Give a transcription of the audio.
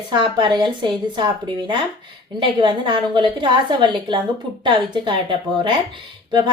சாப்பாடுகள் செய்து சாப்பிடுவேன். இன்றைக்கு வந்து நான் உங்களுக்கு ராசவள்ளி கிழங்கு புட்டா வச்சு காட்ட போகிறேன். இப்போ.